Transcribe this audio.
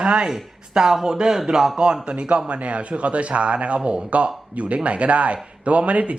ให้ Star Holder Dragon ตัวนี้ก็มาแนวช่วย counter charge นะครับผมก็อยู่ deck ไหนก็ได้ แต่ว่าไม่ได้ติด